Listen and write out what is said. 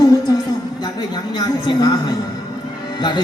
จังสั่น อยากได้หยังยาก็สิหาให้อยากได้